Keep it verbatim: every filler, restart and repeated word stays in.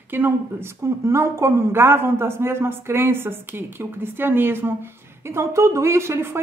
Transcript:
que não, não comungavam das mesmas crenças que, que o cristianismo. Então, tudo isso ele foi